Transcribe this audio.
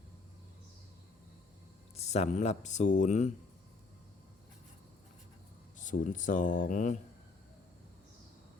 สำหรับ0 02